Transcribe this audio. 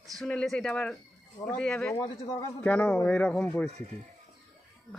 শুনেলে সেটা আবার উঠে যাবে। কেন এরকম পরিস্থিতি?